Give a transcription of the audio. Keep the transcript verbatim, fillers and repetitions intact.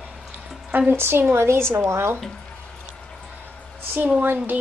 Haven't seen one of these in a while. Seen one.